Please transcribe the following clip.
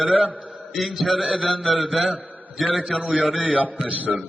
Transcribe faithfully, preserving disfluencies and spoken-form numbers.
İnkar edenlere de gereken uyarıyı yapmıştır.